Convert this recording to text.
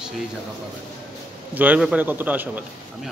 সেই জায়গা পাবেন। জয়ের ব্যাপারে কতটা আশাবাদী? আমি।